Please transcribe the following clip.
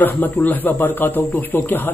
रहमतुल्लाहि व बरकातहू। दोस्तों, क्या हाल?